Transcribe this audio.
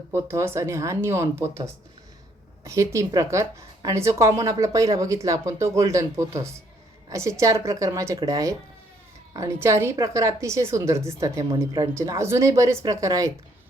Pothos आणि हा neon pothos, हे तीन प्रकार. आणि जो कॉमन आपला पहिला बघितला आपण तो गोल्डन पोथॉस. असे चार प्रकार माझ्याकडे आहेत आणि चारही प्रकार अतिशय सुंदर दिसतात ह्या मनी प्लांटचे. आणि अजूनही बरेच प्रकार आहेत.